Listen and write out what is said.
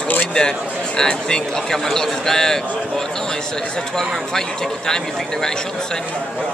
Go in there and think, okay, I'm gonna knock this guy out. But no, it's a 12-round fight. You take your time, you pick the right shots, and.